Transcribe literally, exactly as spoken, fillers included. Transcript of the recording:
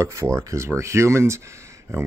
Look for, 'cause we're humans and